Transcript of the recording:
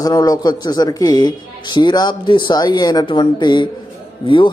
లోకి వచ్చేసరికి క్షీరాబ్ది సాయి అయినటువంటి వ్యూహ.